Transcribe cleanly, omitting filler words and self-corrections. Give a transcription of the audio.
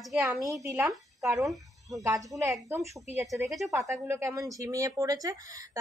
আজকে আমিই দিলাম, কারণ গাছগুলো একদম শুকিয়ে যাচ্ছে। দেখেছো পাতাগুলো কেমন ঝিমিয়ে পড়েছে।